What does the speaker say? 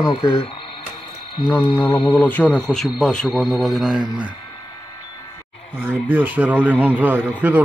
Che la modulazione è così bassa quando vado in AM. Il bias era all'incontrario. Qui.